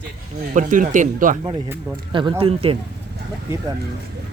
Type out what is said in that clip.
เพิ่นตื่นเต้นตัว บ่ได้เห็นโดน เออเพิ่นตื่นเต้น มันติดอัน